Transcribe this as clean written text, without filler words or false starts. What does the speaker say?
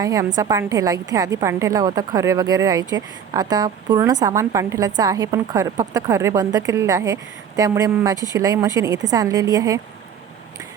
आहे आमचा पानठेला. इथे आधी पानठेला होता, खर्रे वगैरे राहायचे. आता पूर्ण सामान पानठेलाचं आहे, पण फक्त खर्रे बंद केलेले आहे. त्यामुळे माझी शिलाई मशीन इथेच आणलेली आहे.